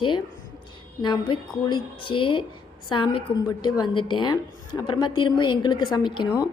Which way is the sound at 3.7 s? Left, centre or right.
Centre.